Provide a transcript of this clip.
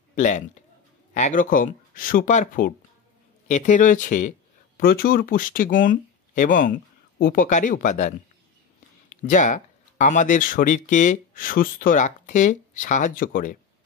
Plant একরকম superfood. এতে রয়েছে প্রচুর পুষ্টিগুণ এবং উপকারী উপাদান, যা আমাদের শরীরকে সুস্থ রাখতে সাহায্য করে।